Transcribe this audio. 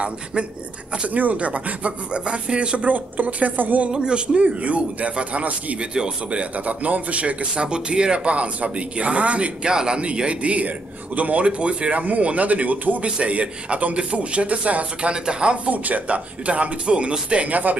Men alltså, nu undrar jag bara, varför är det så bråttom att träffa honom just nu? Jo, därför att han har skrivit till oss och berättat att någon försöker sabotera på hans fabrik genom att knycka alla nya idéer. Och de håller på i flera månader nu och Toby säger att om det fortsätter så här så kan inte han fortsätta utan han blir tvungen att stänga fabriken.